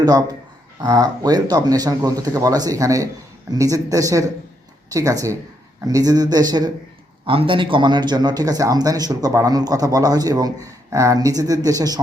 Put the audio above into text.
Wealth of nation গ্রন্থ থেকে বলা হয়েছে, এখানে নিজের দেশের, ঠিক আছে, নিজেদের দেশের আমদানি কমানোর জন্য, ঠিক আছে, আমদানি শুল্ক বাড়ানোর কথা বলা হয়েছে এবং নিজেদের দেশের।